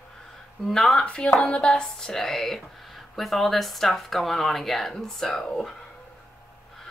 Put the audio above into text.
Not feeling the best today with all this stuff going on again, so.